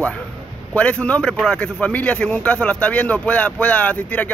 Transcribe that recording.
¿Cuál es su nombre para que su familia, si en un caso la está viendo, pueda asistir aquí?